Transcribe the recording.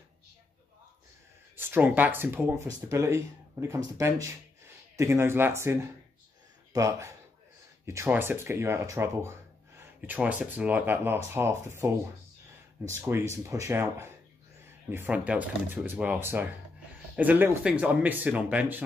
Strong back's important for stability when it comes to bench, digging those lats in, but your triceps get you out of trouble. Your triceps are like that last half to full and squeeze and push out, and your front delts come into it as well. So there's a little things that I'm missing on bench.